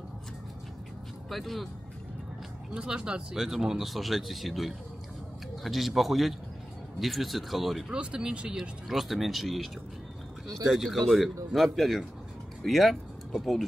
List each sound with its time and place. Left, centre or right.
1.3 s speech: centre
2.7 s speech: centre
7.9 s speech: centre
10.7 s speech: centre